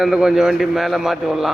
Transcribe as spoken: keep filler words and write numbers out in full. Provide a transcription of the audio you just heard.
வந்து கொஞ்சம் வண்டி மேலே மாற்றி விடலாம்.